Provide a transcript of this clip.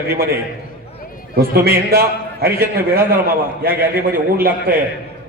गॅलरीमध्ये रुस्तुमी हिंदा हरिश्चंद्र बिराजदार मामा या गॅलरीमध्ये ऊन लागतंय.